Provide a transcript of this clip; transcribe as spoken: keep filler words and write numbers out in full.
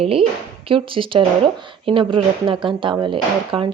ಹೇಳಿ cute sister ಅವರು, ಇನ್ನೊಬ್ಬರು ರತ್ನಾಕ ಅಂತ. ಆಮೇಲೆ ಅವ್ರು ಕಾಣಿಸ್.